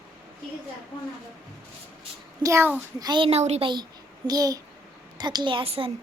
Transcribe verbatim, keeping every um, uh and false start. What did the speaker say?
ठीक आहे, फोन आला. घ्या हो, आहे नवरी बाई, घे, थकले असन.